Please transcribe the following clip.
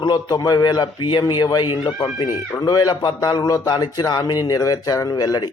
90,000 PMAY ఇండ్ల పంపిణీ. 2014లో తానిచ్చిన హామీని నెరవేర్చానని వెల్లడి.